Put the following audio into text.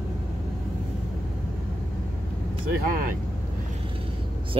Say hi.